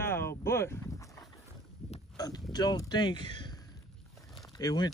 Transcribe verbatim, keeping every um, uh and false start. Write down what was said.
But I don't think it went.